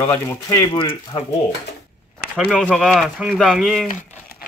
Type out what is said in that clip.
여러가지 뭐 케이블하고 설명서가 상당히.